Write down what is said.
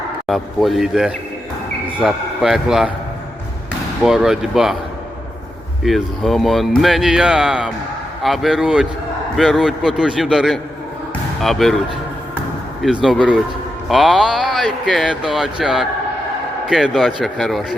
На полі йде запекла боротьба із гомоненням. А беруть, беруть потужні удари. А беруть. І знов беруть. Ай, кидочок. Кидочок хороший.